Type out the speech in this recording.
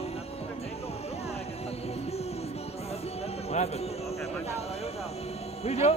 What happened? We do?